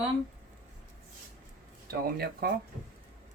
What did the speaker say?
조금 넣고.